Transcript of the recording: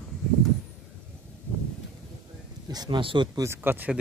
यसमा सोधपुछ कक्ष।